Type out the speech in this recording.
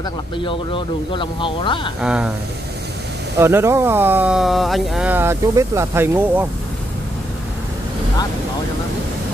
Tân Lập đi vô đường vô lòng hồ đó. À. Ở nơi đó anh chú biết là thầy Ngộ không? Đó, thầy Ngộ cho nó biết.